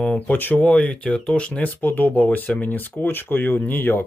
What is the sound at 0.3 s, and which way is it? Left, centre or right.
Speech, left.